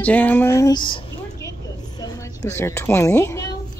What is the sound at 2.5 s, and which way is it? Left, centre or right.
Speech, centre.